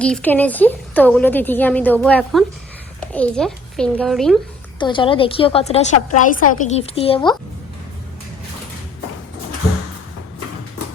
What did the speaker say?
Gift এনেছি, তো ওগুলো দিদিকে আমি দেবো এখন। এই যে ফিঙ্গার রিং। তো চলো দেখিও কতটা সারপ্রাইজ হয়, ওকে গিফট দিয়ে দেবো।